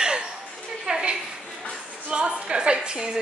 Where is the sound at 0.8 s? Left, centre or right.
Right.